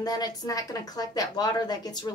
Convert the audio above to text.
And then it's not going to collect that water that gets really